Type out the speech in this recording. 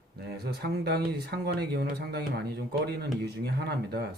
네, 그래서 상당히 상관의 기운을 상당히 많이 좀 꺼리는 이유 중에 하나입니다.